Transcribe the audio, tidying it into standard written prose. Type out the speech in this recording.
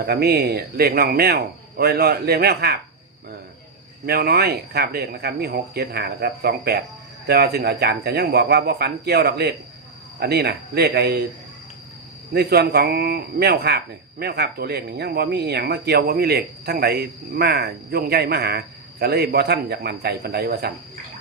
แล้วก็มีเลขน้องแมวโอ้ยเลขแมวคาบ แมวน้อยคาบเลขนะครับ มี675นะครับ28แต่ว่าซึ่งอาจารย์ก็ยังบอกว่าบ่ฝันเกี่ยวดอกเลข อันนี้นะเลขไอ ในส่วนของแมวคาบเนี่ยแมวคาบตัวเลขนี่ยังบ่มีอหย่างมาเกี่ยวบ่มีเลขทั้งใดมายุ่งใยมาหาก็เลยบ่ท่านอยากมั่นใจปานใดว่าซั่น